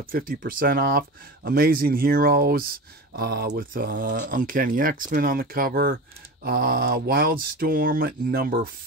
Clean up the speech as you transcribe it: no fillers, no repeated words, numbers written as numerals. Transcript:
50% off. Amazing Heroes with Uncanny X-Men on the cover. Wildstorm number